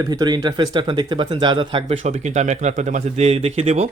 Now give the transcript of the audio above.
ভিতরে ইন্টারফেসটা আপনারা দেখতে পাচ্ছেন, যা যা থাকবে সবই কিন্তু আমি এখন আপনাদের মাঝে দেখিয়ে দেবো।